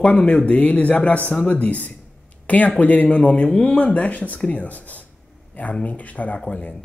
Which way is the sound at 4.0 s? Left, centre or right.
Left.